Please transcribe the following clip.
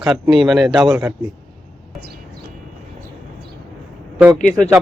খাটনি, মানে ডাবল খাটনি। তো কিছু।